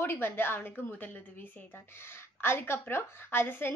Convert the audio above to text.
ஓடி வந்து அவனுக்கு முதலுதவி செய்தான். அதுக்கப்புறம் அதை.